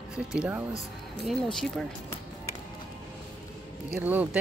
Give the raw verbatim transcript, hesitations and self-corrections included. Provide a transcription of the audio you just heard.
fifty dollars? It ain't no cheaper. You get a little thing.